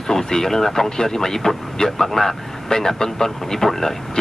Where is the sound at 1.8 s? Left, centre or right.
Left.